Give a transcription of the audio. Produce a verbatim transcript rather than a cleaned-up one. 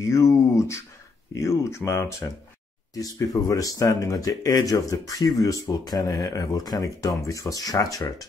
Huge, huge mountain. These people were standing at the edge of the previous volcanic, uh, volcanic dome, which was shattered.